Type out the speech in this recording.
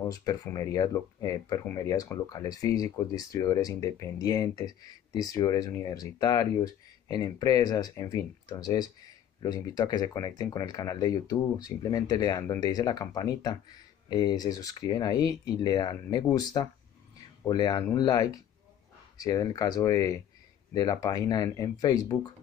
Perfumerías con locales físicos, distribuidores independientes, distribuidores universitarios, en empresas, en fin. Entonces los invito a que se conecten con el canal de YouTube. Simplemente le dan donde dice la campanita, se suscriben ahí y le dan me gusta o le dan un like, si es en el caso de la página en Facebook.